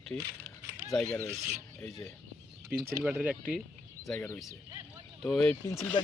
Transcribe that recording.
একটি জায়গা রয়েছে, এই যে পেন্সিল ব্যাটারির একটি জায়গা রয়েছে। তো এই পেন্সিল।